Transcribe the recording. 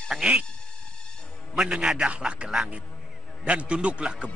Tengik, menengadahlah ke langit dan tunduklah ke